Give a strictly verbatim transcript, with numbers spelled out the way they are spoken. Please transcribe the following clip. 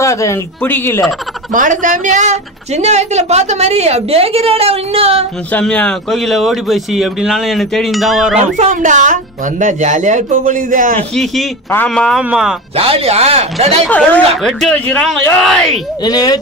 எனக்கு பிடிக்கல. மாடசாமியா சின்ன வயசுல பார்த்த மாதிரி அப்படியே இருக்கிறாடா இன்னும். சாமியா கோயில ஓடி போச்சு எப்படினாலும் என்ன தேடி தான் வரும். கன்ஃபார்ம்டா, வந்தா ஜாலியா இருப்ப போலுதே. ஆமா ஆமா ஜாலியா வெட்டு வச்சுக்கிறாங்க. ஏய் என்னை.